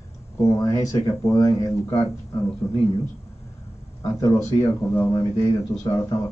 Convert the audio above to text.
Con agencias que puedan educar a nuestros niños. Antes lo hacía el condado de Miami-Dade, entonces ahora estamos.